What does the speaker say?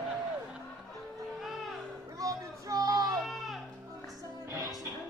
We love you, John!